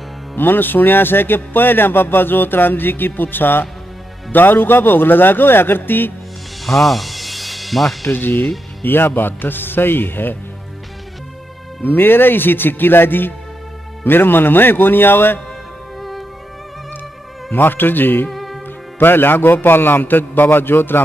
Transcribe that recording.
मन सुनिया से कि पहले बाबा जोतराम जी की पूछा दारू का भोग लगा के होया करती। हाँ मास्टर जी, यह बात तो सही है। मेरे इसी छिक्की ला दी, मेरे मन में को नहीं आवे। मास्टर जी, पहले गोपाल नाम ते बाबा जोतराम।